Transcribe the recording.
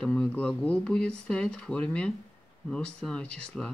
Поэтому и глагол будет стоять в форме множественного числа.